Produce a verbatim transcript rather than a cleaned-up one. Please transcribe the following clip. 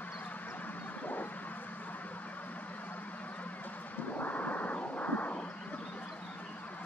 (no speech)